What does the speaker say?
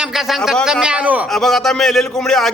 नेमका सांगतात का मी आलो. बघ आता मेलेली कोंबडी.